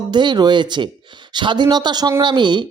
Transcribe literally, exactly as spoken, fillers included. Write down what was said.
মধ্যেই রয়েছে। স্বাধীনতা সংগ্রামী।